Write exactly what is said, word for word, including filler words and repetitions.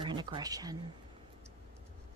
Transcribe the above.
And aggression.